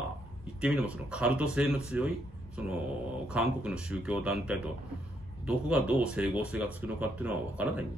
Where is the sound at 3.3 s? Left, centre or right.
Centre.